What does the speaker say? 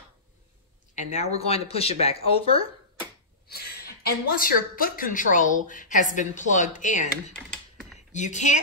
And now we're going to push it back over. And once your foot control has been plugged in, you can't